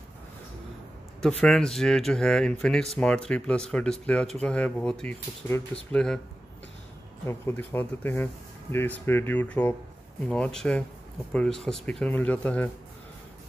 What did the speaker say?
तो फ्रेंड्स, ये जो है Infinix Smart 3 Plus का डिस्प्ले आ चुका है। बहुत ही खूबसूरत डिस्प्ले है, आपको दिखा देते हैं। ये इस पर due drop notch है, ऊपर इसका स्पीकर मिल जाता है।